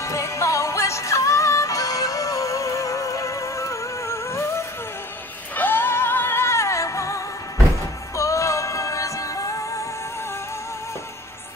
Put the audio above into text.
Make my wish come true. All I want for Christmas.